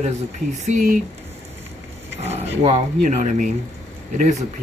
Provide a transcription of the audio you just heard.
As a PC. Well, you know what I mean. It is a